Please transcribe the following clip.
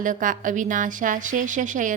Alka अविनाशा शेषशयना.